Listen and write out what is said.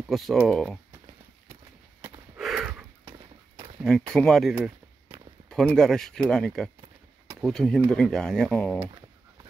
껐어. 그냥 두 마리를 번갈아 시키려니까 보통 힘든 게 아니야.